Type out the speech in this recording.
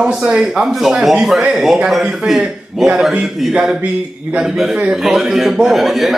Don't say. I'm just saying, be fair. You gotta be fair. You gotta be fair across the board.